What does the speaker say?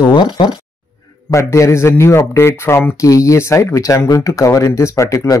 Over. But there is a new update from KEA side which I am going to cover in this particular